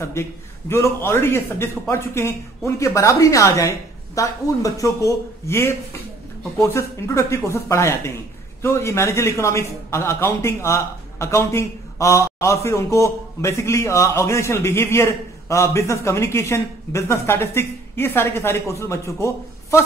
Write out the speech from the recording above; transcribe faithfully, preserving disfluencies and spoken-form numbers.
Subject, जो लोग already ये सब्जेक्ट को पढ़ चुके हैं उनके बराबरी में आ जाएं, ताकि उन बच्चों को ये courses, introductory courses पढ़ाए जाते हैं। तो ये managerial economics, accounting accounting और फिर उनको basically organizational behaviour, business communication, business statistics, ये सारे के सारे कोर्सेज बच्चों को फर्स्ट।